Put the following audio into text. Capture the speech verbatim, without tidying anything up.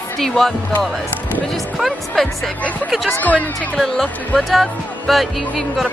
fifty-one dollars, which is quite expensive. If we could just go in and take a little look, we would have, but you've even got to